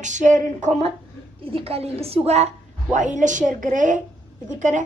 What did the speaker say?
Sharing, comment idinkaa liinga sugaa. Waa iila share gareeyey idinkana.